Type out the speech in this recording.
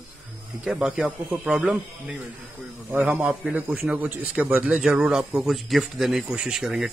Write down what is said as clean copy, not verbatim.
ठीक है, बाकी आपको कोई प्रॉब्लम नहीं भाई, कोई। और हम आपके लिए कुछ ना कुछ इसके बदले जरूर आपको कुछ गिफ्ट देने की कोशिश करेंगे।